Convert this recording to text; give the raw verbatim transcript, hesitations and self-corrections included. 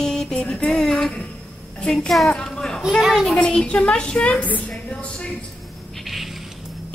Baby boo. Drink up. Come on, you're gonna eat your mushrooms?